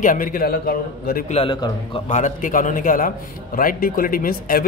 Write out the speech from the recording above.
कि अमीर के लिए अलग कानून, गरीब के लिए अलग कानून। भारत के कानून ने क्या बोला? Right to equality means every।